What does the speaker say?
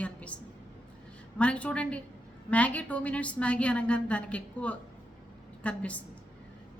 అనిపిస్తుంది. మనకి చూడండి, మ్యాగీ 2 మినిట్స్ మ్యాగీ అనగానే దానికి ఎక్కువ కనిపిస్తుంది.